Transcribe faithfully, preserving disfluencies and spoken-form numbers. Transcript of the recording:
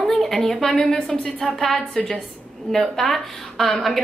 I don't think any of my Muumuu swimsuits have pads, so just note that. Um, I'm gonna